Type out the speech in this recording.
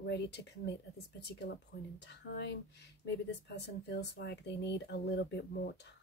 Ready to commit at this particular point in time. Maybe this person feels like they need a little bit more